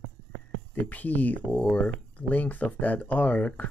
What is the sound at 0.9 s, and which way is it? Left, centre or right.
Speech, left.